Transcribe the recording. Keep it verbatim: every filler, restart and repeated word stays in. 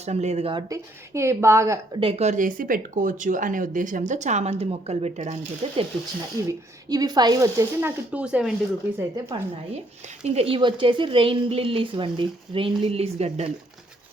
లేదు కాబట్టి ఈ బాగా డెకోర్ చేసి పెట్టుకోవచ్చు అనే ఉద్దేశంతో చామంతి మొక్కలు పెట్టడానికి అయితే తెప్పించిన ఇవి. ఇవి ఫైవ్ వచ్చేసి నాకు two seventy rupees అయితే పడినాయి. ఇంకా ఇవి వచ్చేసి రెయిన్ లిల్లీస్ అండి, రెయిన్ లిల్లీస్ గడ్డలు.